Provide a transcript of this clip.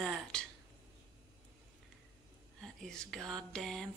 That. That is goddamn.